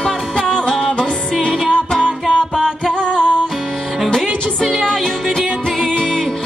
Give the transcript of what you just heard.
Портала осень, а пока-пока. Вычисляю, где ты.